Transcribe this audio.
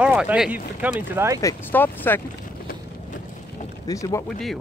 All right. Thank you for coming today. Hey, stop a second. This is what we do.